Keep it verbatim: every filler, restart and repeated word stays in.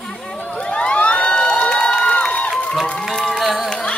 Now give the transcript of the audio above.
ปรบมือเลย